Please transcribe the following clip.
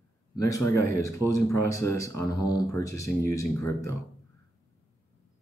Next one I got here is closing process on home purchasing using crypto.